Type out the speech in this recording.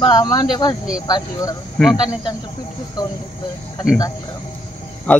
मांडे भाजले पाठीवर, लोकांनी त्यांचं पीठ विकवून घेतलं, खाली टाकलं.